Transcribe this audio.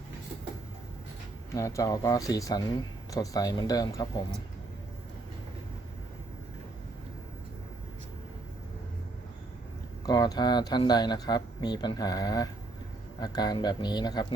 หน้าจอก็สีสันสดใสเหมือนเดิมครับผม ก็ถ้าท่านใดนะครับมีปัญหา อาการแบบนี้นะครับ